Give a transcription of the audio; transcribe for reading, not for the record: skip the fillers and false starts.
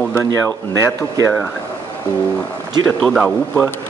O Daniel Neto, que é o diretor da UPA.